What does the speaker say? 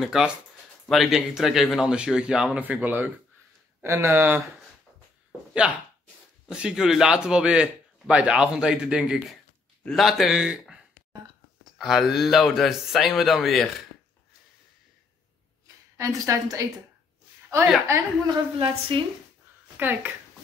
De kast. Maar ik denk, ik trek even een ander shirtje aan, want dat vind ik wel leuk. En ja, dan zie ik jullie later wel weer bij het avondeten, denk ik. Later! Hallo, daar zijn we dan weer. En het is tijd om te eten. Oh ja, en ik moet nog even laten zien. Kijk.